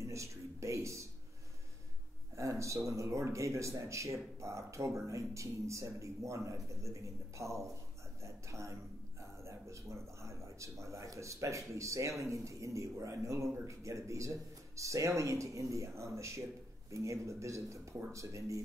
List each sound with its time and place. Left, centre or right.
0.0 s speech: right
2.3 s speech: right